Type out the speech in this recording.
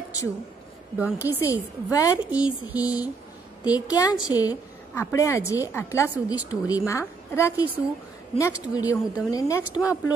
છું. Donkey says, "Where is he?" તે ક્યાં છે? આપણે આજે આટલા સુધી સ્ટોરીમાં રાખીશું. નેક્સ્ટ વિડીયો હું તમને નેક્સ્ટમાં અપલોડ.